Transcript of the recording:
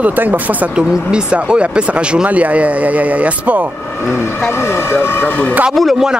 Totangi bafosa tobisa oyo apesaka journal ya sport. Kabulo mwana.